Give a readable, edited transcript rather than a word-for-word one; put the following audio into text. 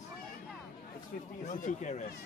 It's 15. It's a 2K race.